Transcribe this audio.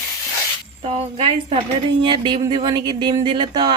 तो गाइस ভাবে হিয়া ডিম দিব নাকি? ডিম দিলে তো।